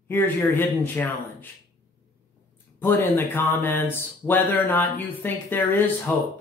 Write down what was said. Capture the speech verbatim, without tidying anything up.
Here's your hidden challenge. Put in the comments whether or not you think there is hope.